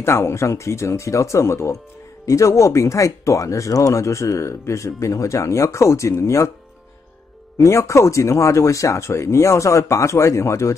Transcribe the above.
大往上提，只能提到这么多。你这握柄太短的时候呢，就是变成会这样。你要扣紧，你要扣紧的话就会下垂；你要稍微拔出来一点的话，就会。